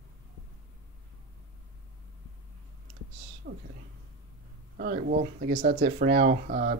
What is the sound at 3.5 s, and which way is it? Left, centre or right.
Speech, right.